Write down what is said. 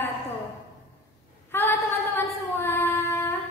Halo teman-teman semua.